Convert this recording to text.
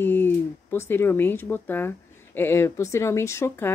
E posteriormente botar, posteriormente chocar.